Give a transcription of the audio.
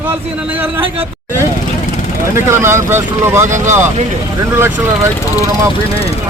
ఎన్నికల మేనిఫెస్టోలో భాగంగా 2 లక్షల రైతుల రుణమాఫీని.